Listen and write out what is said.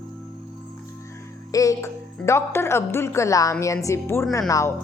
1. Doctor Abdul Kalam यांचे पूर्ण नाव.